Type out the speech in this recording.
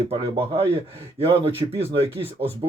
Перемагає, і рано чи пізно якісь озброєні.